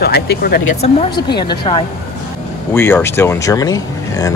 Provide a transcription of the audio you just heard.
So I think we're going to get some marzipan to try. We are still in Germany, and